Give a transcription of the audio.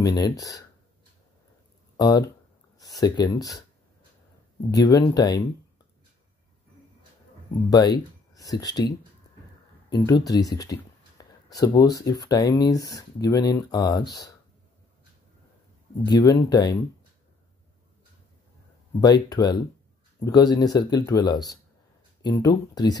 Minutes or seconds, given time by 60 into 360. Suppose if time is given in hours, given time by 12, because in a circle 12 hours, into 360.